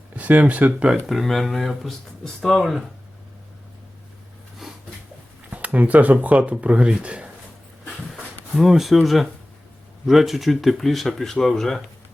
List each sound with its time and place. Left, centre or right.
0.2 s speech: right
1.0 s speech: centre
4.6 s a sound: centre
5.5 s speech: right
8.5 s speech: centre